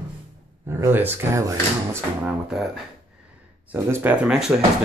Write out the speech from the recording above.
Not really a skylight. I don't know what's going on with that. So this bathroom actually has been